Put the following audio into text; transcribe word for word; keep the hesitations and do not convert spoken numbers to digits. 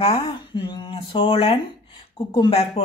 Cholan, cucumber.